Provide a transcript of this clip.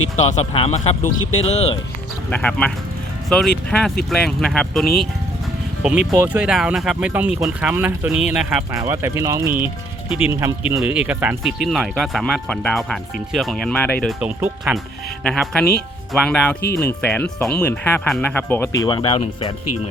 ติดต่อสอบถามมาครับ ดูคลิปได้เลยนะครับมา Solid 50 แรงนะครับ ตัวนี้ ผมมีโปรช่วยดาวน์นะครับ ไม่ต้องมีคนค้ำนะตัวนี้นะครับว่าแต่พี่น้องมีที่ดินทำกินหรือเอกสารสิทธิ์นิดหน่อยก็สามารถผ่อนดาวน์ผ่านสินเชื่อของยันมาได้โดยตรงทุกคันนะครับคันนี้วางดาวน์ที่ 125,000นะครับ ปกติวางดาวน์